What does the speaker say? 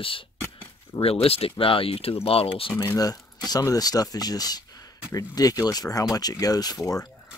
Realistic value to the bottles. I mean, some of this stuff is just ridiculous for how much it goes for.